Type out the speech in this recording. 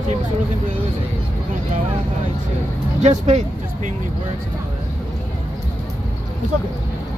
Siempre, solo siempre duele. Cuando trabaja, Just pain. Just pain when he works and all that. It's okay.